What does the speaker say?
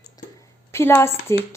Plastik.